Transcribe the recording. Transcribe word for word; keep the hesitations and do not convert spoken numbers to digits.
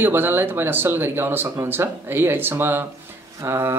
यो भजनलाई तपाईँले असल गरी गाउन सक्नुहुन्छ है। अहिलेसम्म।